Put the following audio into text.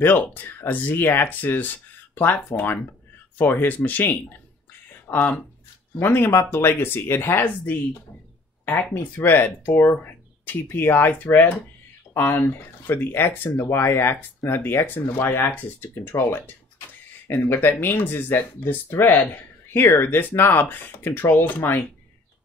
built a Z-axis platform for his machine. One thing about the Legacy, it has the Acme thread, 4 TPI thread on for the X and the Y axis, the X and the Y axis to control it. And what that means is that this thread here, this knob, controls my